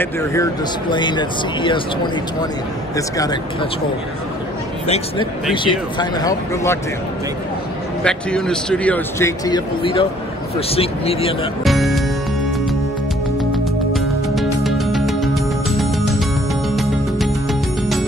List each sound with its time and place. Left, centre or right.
0.0 s speech: centre
4.8 s speech: centre
8.0 s speech: centre
11.6 s music: centre
13.9 s music: centre